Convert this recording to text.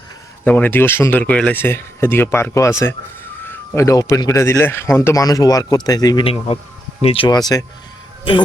যেমন এদিকেও সুন্দর করে লাইছে, এদিকে পার্কও আছে। ওইটা ওপেন করে দিলে অন্ত মানুষ ওয়ার্ক করতে আছে, ইভিনিং ওয়াক, নিচেও আছে।